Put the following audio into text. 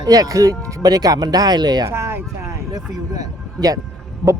เนี่ยคือบรรยากาศมันได้เลยอ่ะ ใช่ใช่ ได้ feel ด้วย อย่า